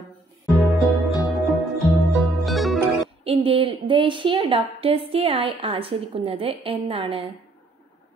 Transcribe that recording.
ഇന്ത്യയിൽ ദേശീയ doctors day ആയി ആചരിക്കുന്നത് എന്നാണ്?